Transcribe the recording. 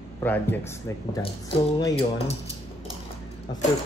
Projects like that. So ngayon, after